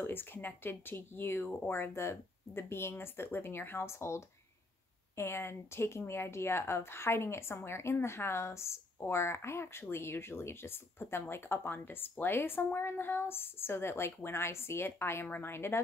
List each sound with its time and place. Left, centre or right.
0.0 s speech: left